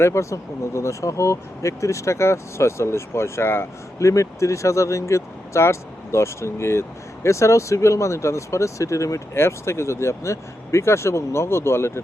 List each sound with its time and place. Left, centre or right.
0.0 s speech: left
4.0 s speech: left